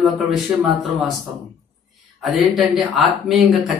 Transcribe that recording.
ఒక విషయం మాత్రం వాస్తవం. అదేంటంటే ఆత్మీయంగా.